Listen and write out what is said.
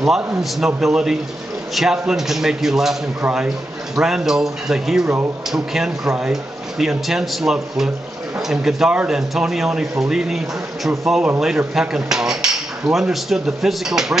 Laughton's nobility, Chaplin can make you laugh and cry, Brando, the hero who can cry, the intense love clip, and Godard, Antonioni, Fellini, Truffaut, and later Peckinpah, who understood the physical breakdown.